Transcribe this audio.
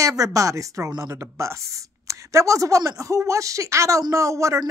Everybody's thrown under the bus. There was a woman, who was she? I don't know what her